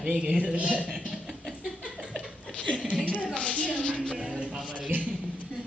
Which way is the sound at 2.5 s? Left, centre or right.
Left.